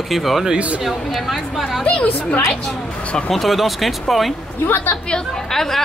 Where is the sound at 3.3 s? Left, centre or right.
Centre.